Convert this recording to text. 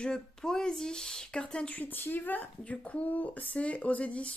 Poésie, carte intuitive, du coup c'est aux éditions.